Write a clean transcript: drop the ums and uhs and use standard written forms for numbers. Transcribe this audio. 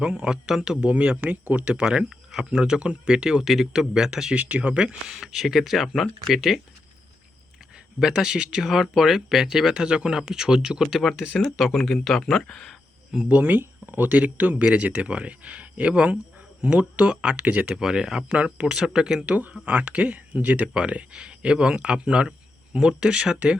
অত্যন্ত বমি আপনি করতে পারেন। আপনার যখন পেটে অতিরিক্ত ব্যথা সৃষ্টি হবে, সেক্ষেত্রে আপনার পেটে ব্যথা সৃষ্টি হওয়ার পরে পেটে ব্যথা যখন আপনি সহ্য করতে পারতেছেন না, তখন কিন্তু আপনার বমি অতিরিক্ত বেড়ে যেতে পারে এবং মূত্র আটকে যেতে পারে, আপনার প্রস্রাবটা কিন্তু আটকে যেতে পারে এবং আপনার মূত্রের সাথে।